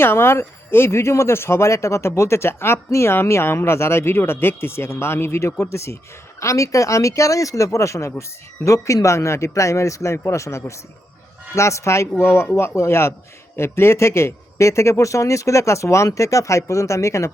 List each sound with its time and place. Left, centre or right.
0.0 s speech: left
12.2 s speech: left